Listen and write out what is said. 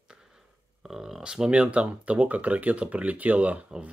С момента того, как ракета прилетела в